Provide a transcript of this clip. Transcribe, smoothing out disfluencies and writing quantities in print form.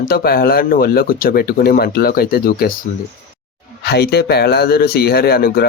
దాంతో ప్రహ్లాదుని ఒళ్ళో కూర్చోబెట్టుకుని మంటలోకి అయితే దూకేస్తుంది. అయితే ప్రహ్లాదుడు శ్రీహరి అనుగ్రహం.